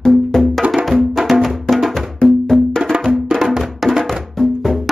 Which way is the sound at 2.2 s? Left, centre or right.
Centre.